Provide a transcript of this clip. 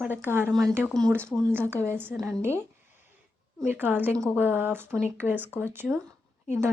కారం అంటే ఒక 3 స్పూన్ల దాకా వేసానండి. మీరు కావాలంటే ఇంకొక హాఫ్ స్పూన్ ఎక్కువ వేసుకోవచ్చు. ఈ.